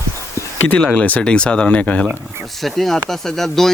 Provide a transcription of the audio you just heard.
किती लागलं आहे सेटिंग साधारण एका ह्याला? सेटिंग आता सध्या 2.